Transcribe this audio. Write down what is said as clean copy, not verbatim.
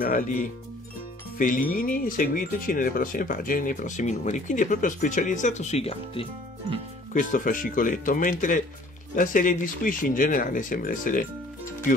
Animali felini, seguiteci nelle prossime pagine e nei prossimi numeri. Quindi è proprio specializzato sui gatti questo fascicoletto, mentre la serie di Squishy in generale sembra essere più